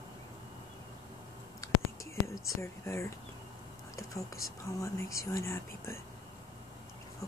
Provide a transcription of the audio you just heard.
I think it would serve you better not to focus upon what makes you unhappy, but to focus.